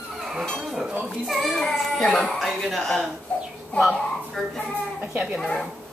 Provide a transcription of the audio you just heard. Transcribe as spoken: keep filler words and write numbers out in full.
What's up? Oh, he's here. Here, Mom. Are you gonna um Mom. Burp him? I can't be in the room.